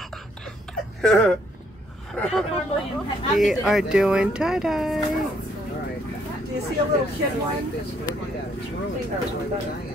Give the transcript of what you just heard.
We are doing tie-dye. Do you see a little kid one?